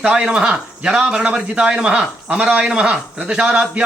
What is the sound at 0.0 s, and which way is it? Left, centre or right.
A man's voice, centre.